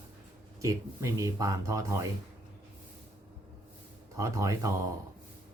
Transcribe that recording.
จิตไม่มีความท้อถอย ท้อถอยต่อ